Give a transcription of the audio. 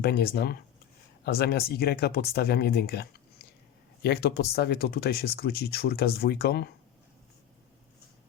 B nie znam, a zamiast y podstawiam jedynkę. Jak to podstawię, to tutaj się skróci czwórka z dwójką.